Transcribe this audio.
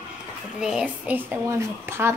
This is the one who popped.